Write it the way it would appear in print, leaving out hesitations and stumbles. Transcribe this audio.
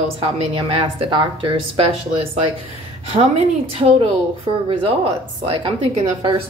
How many? I'm asked the doctor, specialist, like how many total for results? Like I'm thinking the first